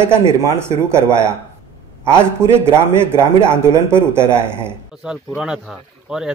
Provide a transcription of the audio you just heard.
का निर्माण शुरू करवाया। आज पूरे ग्राम में ग्रामीण आंदोलन पर उतर आए हैं। साल पुराना था और।